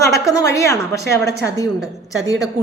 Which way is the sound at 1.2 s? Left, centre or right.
Right.